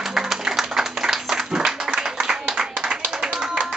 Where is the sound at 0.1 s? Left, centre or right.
Centre.